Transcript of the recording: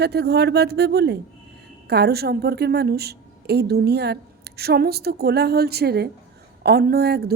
সাথে ঘর বাঁধবে বলে কারো সম্পর্কের মানুষ এই দুনিয়ার সমস্ত কোলাহল ছেড়ে অন্য এক।